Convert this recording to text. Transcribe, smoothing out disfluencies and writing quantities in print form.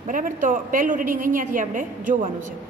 બરાબર? તો પહેલું રીડિંગ અહીંયાથી આપણે જોવાનું છે.